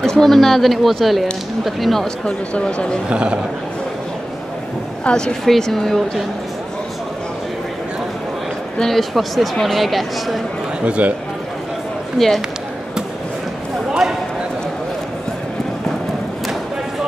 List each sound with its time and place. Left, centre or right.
0.0 s speech: centre
2.2 s speech: centre
3.1 s a man's voice: right
5.0 s speech: centre
8.7 s speech: centre
10.9 s a man's voice: right
12.2 s speech: centre